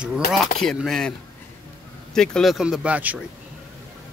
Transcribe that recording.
Rocking, man. Take a look on the battery.